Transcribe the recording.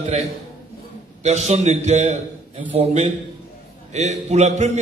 Personne n'était informé. Et pour la première